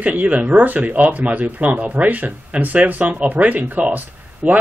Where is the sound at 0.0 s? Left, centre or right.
Right.